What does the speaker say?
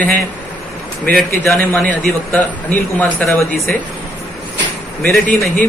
हैं मेरठ के जाने माने अधिवक्ता अनिल कुमार सहरावत जी से। मेरठ ही नहीं